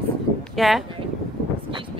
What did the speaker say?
Yeah. Excuse me.